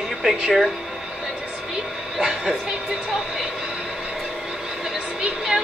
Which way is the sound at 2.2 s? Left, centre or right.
Centre.